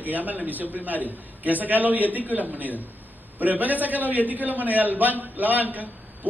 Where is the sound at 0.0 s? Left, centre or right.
Right.